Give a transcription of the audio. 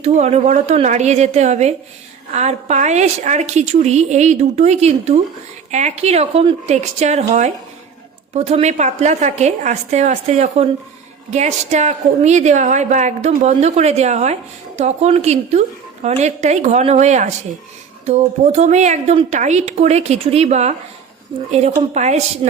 অনবরত নাড়িয়ে যেতে হবে। আর পায়েস আর খিচুড়ি এই দুটোই কিন্তু একই রকম টেক্সচার হয়। প্রথমে পাতলা থাকে, আস্তে আস্তে যখন গ্যাসটা কমিয়ে দেওয়া হয় বা একদম বন্ধ করে দেওয়া হয় তখন কিন্তু অনেকটাই ঘন হয়ে আসে। তো প্রথমেই একদম টাইট করে খিচুড়ি বা এরকম পায়েস।